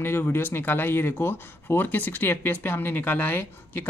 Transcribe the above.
हमने जो वीडियोस निकाला है ये देखो 4K 60 FPS पे हमने निकाला है। ये।